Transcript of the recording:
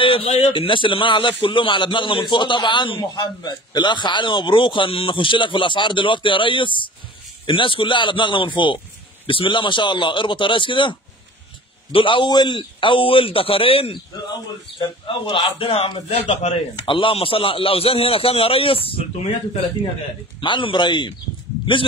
live. الناس اللي معانا على ال live كلهم على دماغنا من فوق طبعا. محمد. الأخ علي مبروك، هنخش لك في الأسعار دلوقتي يا ريس. الناس كلها على دماغنا من فوق. بسم الله ما شاء الله. اربط يا ريس كده. دول أول دكرين. ده أول عرضنا يا عم بلال دكرين. اللهم صل على الأوزان هنا كام يا ريس؟ 330 يا غالي. معلم إبراهيم، نسبه.